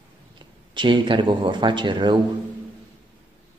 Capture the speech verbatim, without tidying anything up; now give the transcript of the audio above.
Cei care vă vor face rău.